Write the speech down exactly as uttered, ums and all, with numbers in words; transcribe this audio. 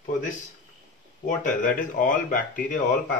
for this water. That is, all bacteria, all